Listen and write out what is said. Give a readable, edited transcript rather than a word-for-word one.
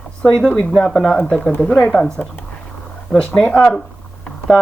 So ಇದು ವಿಜ್ಞಾಪನ ಅಂತಕ್ಕಂಥದ್ದು right answer. ಪ್ರಶ್ನೆ 6.